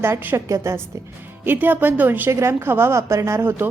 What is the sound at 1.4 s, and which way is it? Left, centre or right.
Speech, right.